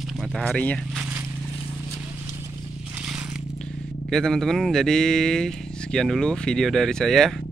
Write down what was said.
Mataharinya. Oke teman-teman, jadi sekian dulu video dari saya.